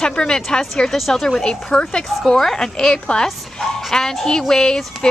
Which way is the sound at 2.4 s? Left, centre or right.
Centre.